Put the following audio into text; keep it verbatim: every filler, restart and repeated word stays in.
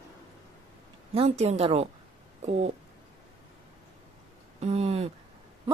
なんて言うんだろう、こう、うん。